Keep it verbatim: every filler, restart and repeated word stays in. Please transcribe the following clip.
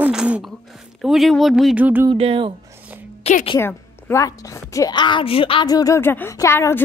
What do you want me to do now? Kick him. What?